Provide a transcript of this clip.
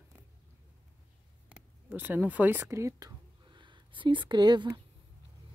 Se você não for inscrito, se inscreva.